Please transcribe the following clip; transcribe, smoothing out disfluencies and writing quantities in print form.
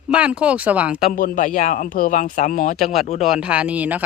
บ้านโคกสว่างตำบลบะยาวอำเภอวังสามหมอจังหวัดอุดรธานีนะคะ